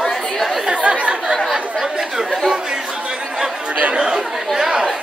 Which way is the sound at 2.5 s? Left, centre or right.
Right.